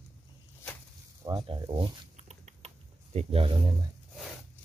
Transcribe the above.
Quá trời uổng. Tuyệt vời luôn em ơi.